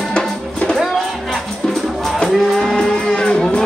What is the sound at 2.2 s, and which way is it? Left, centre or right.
Music, centre.